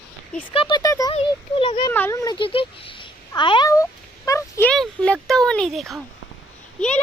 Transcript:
इसका पता था, ये क्यों लगा है मालूम नहीं, क्योंकि आया हूँ पर ये लगता हुआ नहीं देखा हूँ। ये।